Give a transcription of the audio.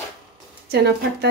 चना फटता।